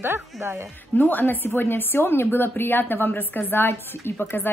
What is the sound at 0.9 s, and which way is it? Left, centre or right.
A woman's voice, left.